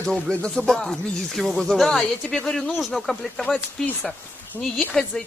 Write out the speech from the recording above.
Этого, блядь, на собаку с медицинским образованием. Да, я тебе говорю, нужно укомплектовать список. Не ехать за